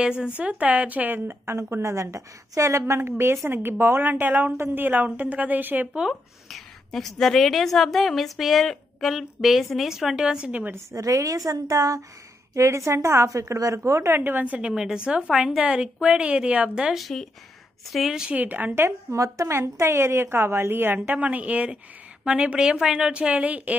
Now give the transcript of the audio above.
Basins తయారు చేయ అనుకున్నదంట. So ఇలా మనకి బేసన్ బౌల్ అంటే ఎలా ఉంటుంది, ఇలా ఉంటుంది కదా ఈ shape. Next the radius of the hemispherical basin is 21 centimetres. Radius ఎంత, రేడియస్ అంటే హాఫ్ ఇక్కడ వరకు 21 centimetres. Find the required area of the steel sheet. అంటే మొత్తం ఎంత ఏరియా కావాలి అంటే మనం ఇప్పుడు ఏం ఫైండ్ అవుట్ చేయాలి?